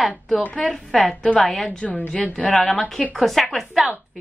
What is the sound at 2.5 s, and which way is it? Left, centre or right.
A woman's voice, centre.